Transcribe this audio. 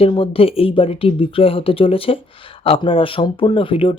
এর মধ্যে এই বাড়িটি বিক্রয় হতে চলেছে। আপনারা সম্পূর্ণ ভিডিওটি।